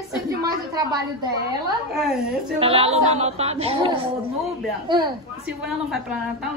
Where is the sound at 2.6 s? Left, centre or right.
Centre.